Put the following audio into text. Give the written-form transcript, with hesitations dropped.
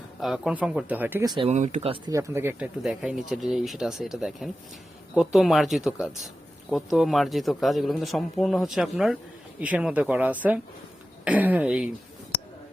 Confirm করতে হয়, ঠিক আছে? এবং আমি একটু কাছ থেকে আপনাদেরকে একটা একটু দেখাই, নিচের যে ইসেটা আছে এটা দেখেন, কত মার্জিত কাজ, কত মার্জিত কাজ। এগুলো কিন্তু সম্পূর্ণ হচ্ছে আপনার ইসের মধ্যে করা আছে, এই।